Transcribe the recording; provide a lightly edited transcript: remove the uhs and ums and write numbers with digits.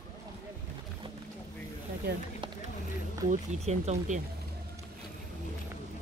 那个无极天中殿。